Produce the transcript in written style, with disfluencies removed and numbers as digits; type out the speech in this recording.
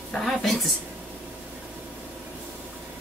That happens.